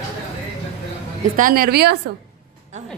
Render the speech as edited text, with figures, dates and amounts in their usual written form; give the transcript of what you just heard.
¿Está nervioso?